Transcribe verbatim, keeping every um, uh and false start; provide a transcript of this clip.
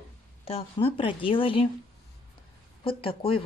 Так, мы проделали вот такой.